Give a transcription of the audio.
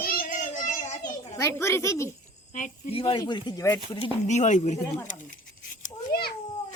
White પૂરી થઈ ગઈ. દિવાળી પૂરી થઈ ગઈ, વાઈટ પૂરી થઈ ગઈ, દિવાળી પૂરી થઈ ગઈ.